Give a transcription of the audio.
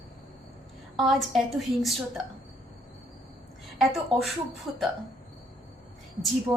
আজ এত হিংস্রতা, এত অসভ্যতা, জীবন।